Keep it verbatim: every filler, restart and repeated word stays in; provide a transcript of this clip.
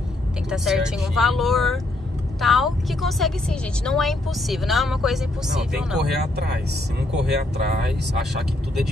Tem que estar certinho o valor, tal, que consegue sim, gente. Não é impossível, não é uma coisa impossível, não. Não, tem que correr atrás. Se não correr atrás, achar que tudo é de